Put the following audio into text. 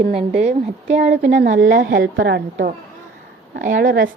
ന്നുണ്ട്. മറ്റേ ആൾ പിന്നെ നല്ല ഹെൽപ്പറാണ് കേട്ടോ. അയാൾ.